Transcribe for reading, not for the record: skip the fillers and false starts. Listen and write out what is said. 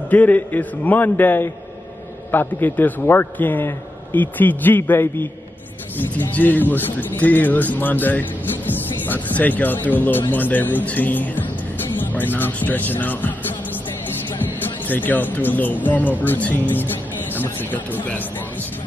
Get it, it's Monday. About to get this work in. ETG, baby. ETG, what's the deal? It's Monday. About to take y'all through a little Monday routine. Right now I'm stretching out. Take y'all through a little warm-up routine. I'm gonna take y'all through a basketball routine.